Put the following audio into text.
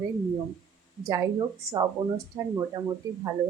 নিয়ম। যাই হোক, সব অনুষ্ঠান মোটামুটি ভালো।